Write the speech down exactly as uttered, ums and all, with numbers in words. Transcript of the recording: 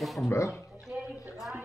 Welcome back.